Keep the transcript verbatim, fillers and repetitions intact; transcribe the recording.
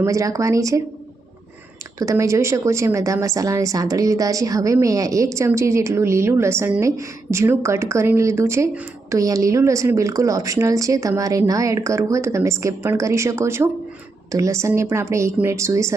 જ રાખવાની છે. તો તમે જોઈ શકો છો, મેં બધા મસાલાને સાંતળી લીધા છે. હવે મેં અહીંયા એક ચમચી જેટલું લીલું લસણને ઝીણું કટ કરીને લીધું છે. તો અહીંયા લીલું લસણ બિલકુલ ઓપ્શનલ છે, તમારે ન એડ કરવું હોય તો તમે સ્કીપ પણ કરી શકો છો. તો લસણને પણ આપણે એક મિનિટ સુધી.